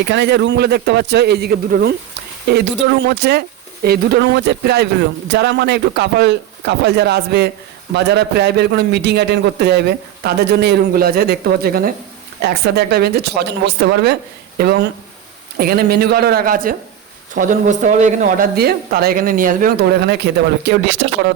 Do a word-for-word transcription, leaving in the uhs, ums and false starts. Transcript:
এখানে যে রুমগুলো দেখতে পাচ্ছ, এইদিকে দুটো রুম, এই দুটো রুম হচ্ছে এই দুটো রুম হচ্ছে প্রাইভেট রুম। যারা মানে একটু কাপাল কাপাল যারা আসবে বা যারা প্রাইভেট কোনো মিটিং অ্যাটেন্ড করতে যাবে, তাদের জন্য এই রুমগুলো আছে। দেখতে পাচ্ছ এখানে একসাথে একটা বেঞ্চে ছজন বসতে পারবে এবং এখানে মেনু কার্ডও রাখা আছে, ছজন বসতে পারবে। এখানে অর্ডার দিয়ে তারা এখানে নিয়ে আসবে এবং তোমরা এখানে খেতে পারবে, কেউ ডিস্টার্ব করার।